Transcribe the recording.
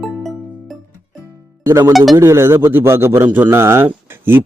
நம்ம இந்த வீடியோவில் எதை பற்றி பார்க்க போகிறோம்னு சொன்னால்,